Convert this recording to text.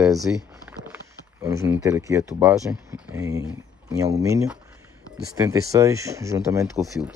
10i. Vamos meter aqui a tubagem em alumínio de 76 juntamente com o filtro.